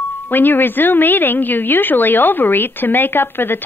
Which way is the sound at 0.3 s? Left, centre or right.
Left.